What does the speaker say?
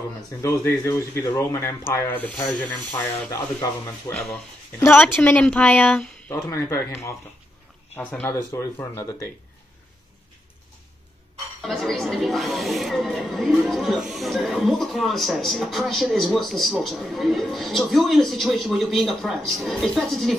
Governments. In those days, there used to be the Roman Empire, the Persian Empire, the other governments, whatever. The Ottoman Empire. The Ottoman Empire came after. That's another story for another day. As a reason to be violent. Look, what the Quran says, oppression is worse than slaughter. So if you're in a situation where you're being oppressed, it's better to